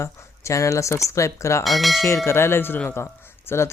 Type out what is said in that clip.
चॅनलला सबस्क्राईब करा आणि शेअर करायला विसरू नका. चला.